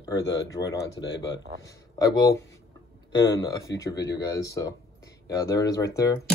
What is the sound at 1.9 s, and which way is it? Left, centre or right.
Speech, centre.